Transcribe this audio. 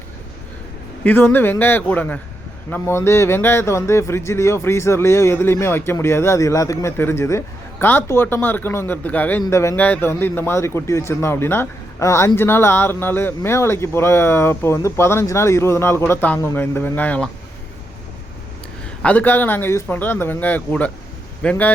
இது வந்து வெங்காய கூடைங்க. நம்ம வந்து வெங்காயத்தை வந்து ஃப்ரிட்ஜ்லேயோ ஃப்ரீசர்லேயோ எதுலேயுமே வைக்க முடியாது, அது எல்லாத்துக்குமே தெரிஞ்சது. காற்று ஓட்டமாக இருக்கணுங்கிறதுக்காக இந்த வெங்காயத்தை வந்து இந்த மாதிரி கொட்டி வச்சுருந்தோம் அப்படின்னா 5 நாள் 6 நாள், மேவலைக்கு போகிறப்போ வந்து 15 நாள் 20 நாள் கூட தாங்குங்க இந்த வெங்காயம்லாம். அதுக்காக நாங்கள் யூஸ் பண்ணுற அந்த வெங்காய கூடை. வெங்காய.